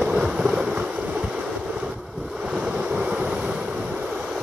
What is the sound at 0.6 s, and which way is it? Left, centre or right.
Boat, right.